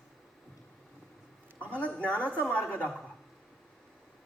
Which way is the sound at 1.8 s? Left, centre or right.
Left.